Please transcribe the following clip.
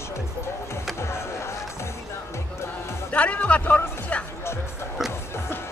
誰もが通る道や。